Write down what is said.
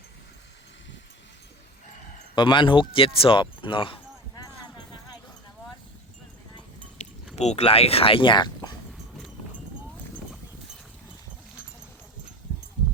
ประมาณ 6-7 สอบเนาะ ปลูกหลายขายยาก